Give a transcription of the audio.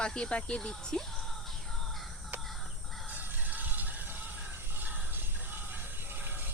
পাকিয়ে পাকিয়ে দিচ্ছি।